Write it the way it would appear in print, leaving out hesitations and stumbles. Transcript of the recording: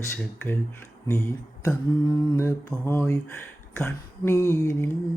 ആശകൾ നീ തന്നു പോയ കണ്ണീരിൽ.